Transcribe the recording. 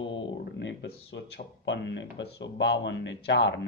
ને 256 ને 252 ને 4.